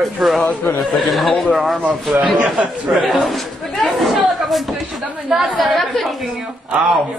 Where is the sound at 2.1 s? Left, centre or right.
Right.